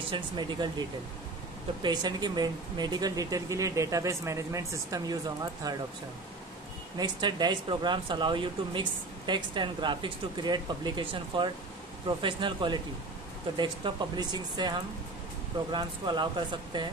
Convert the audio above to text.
Patient's medical detail. तो patient की medical detail के लिए database management system use होगा, third option. Next है dash programs allow you to mix text and graphics to create publication for professional quality. तो desktop publishing से हम programmes को अलाउ कर सकते हैं।